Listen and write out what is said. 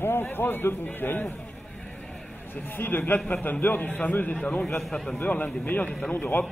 Grand Cross de Compiègne. Cette fille de Great Pretender, du fameux étalon Great Pretender, l'un des meilleurs étalons d'Europe.